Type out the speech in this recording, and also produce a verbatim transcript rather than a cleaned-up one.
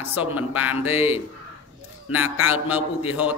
សុំមិនបានទេណា។ កើតមកឧទាហរណ៍។